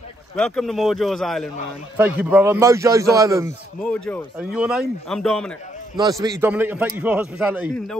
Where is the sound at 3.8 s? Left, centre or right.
Centre.